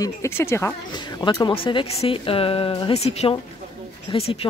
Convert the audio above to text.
Etc. On va commencer avec ces récipients.